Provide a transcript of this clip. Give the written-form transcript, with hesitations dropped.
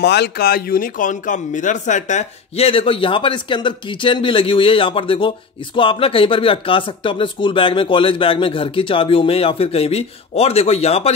माल का यूनिकॉर्न का mirror set है। ये देखो यहाँ पर इसके अंदर कीचेन भी लगी हुई है। यहाँ पर देखो इसको आप ना कहीं पर भी अटका सकते हो, अपने स्कूल बैग में, कॉलेज बैग में, घर की चाबियों में या फिर कहीं भी। और देखो यहाँ पर